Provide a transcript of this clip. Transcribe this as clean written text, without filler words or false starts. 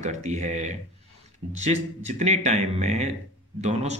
करती है। जितने टाइम में दोनों।